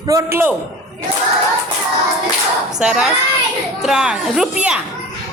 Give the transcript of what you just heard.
રોટલો. સરસ. 3. રૂપિયા.